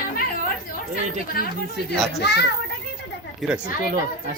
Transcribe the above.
এটা কি দিছে? আচ্ছা, কি রাখছে? চলো।